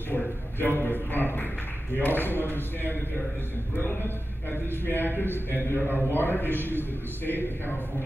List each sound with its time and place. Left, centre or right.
0.1 s a man's voice: left
4.8 s a man's voice: left